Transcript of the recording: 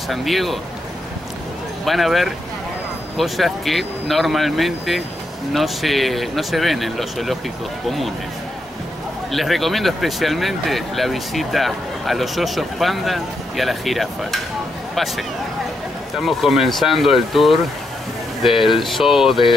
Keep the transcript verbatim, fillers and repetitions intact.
San Diego, van a ver cosas que normalmente no se, no se ven en los zoológicos comunes. Les recomiendo especialmente la visita a los osos panda y a las jirafas. Pasen. Estamos comenzando el tour del zoo de